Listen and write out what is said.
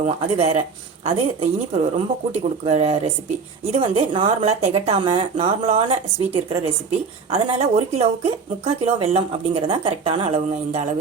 அது வேறு, அது இனிப்பு ரொம்ப கூட்டி கொடுக்குற ரெசிபி. இது வந்து நார்மலாக திகட்டாமல் நார்மலான ஸ்வீட் இருக்கிற ரெசிபி. அதனால் 1 கிலோவுக்கு 3/4 கிலோ வெல்லம் அப்படிங்கிறதான் கரெக்டான அளவுங்க இந்த அளவு.